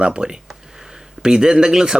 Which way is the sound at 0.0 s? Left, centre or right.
Centre.